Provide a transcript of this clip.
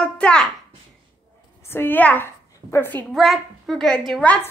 That. So yeah, we're gonna feed rat. We're gonna do rats.